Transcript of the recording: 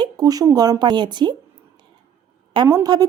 কুসুম গরম পানি নিয়েছি। এমনভাবে।